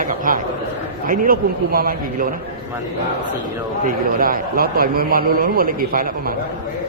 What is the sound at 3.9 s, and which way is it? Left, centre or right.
A man's voice, right.